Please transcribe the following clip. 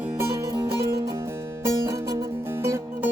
(no speech)